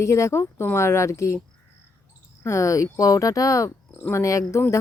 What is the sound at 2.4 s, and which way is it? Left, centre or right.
Speech, left.